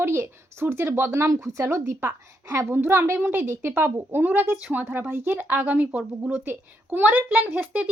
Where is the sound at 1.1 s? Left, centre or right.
Right.